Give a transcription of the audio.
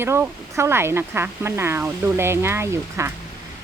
โรคเท่าไหร่นะคะ มะนาวดูแลง่ายอยู่ค่ะ